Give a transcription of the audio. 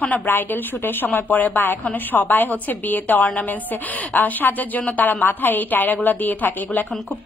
Bridal শুটের সময় পরে বা এখন সবাই হচ্ছে বিয়েতে অর্নামেন্টস সাজার জন্য তারা মাথায় এই টায়রাগুলো দিয়ে থাকে। এগুলো এখন খুব